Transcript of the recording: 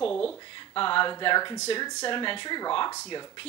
Coal that are considered sedimentary rocks. You have